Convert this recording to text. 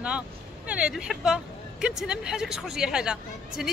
هنا يعني هاد الحبة كنت هنا من حاجة كتخرج لي حاجة.